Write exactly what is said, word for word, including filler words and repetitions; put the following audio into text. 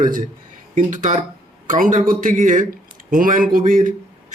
রয়েছে, কিন্তু তার কাউন্টার করতে গিয়ে হুমায়ুন কবির।